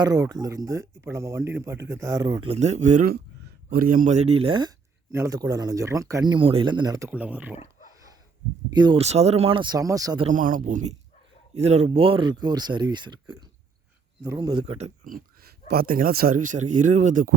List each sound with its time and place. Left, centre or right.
0.0 s speech: centre
7.1 s speech: centre
8.7 s speech: centre
10.2 s speech: right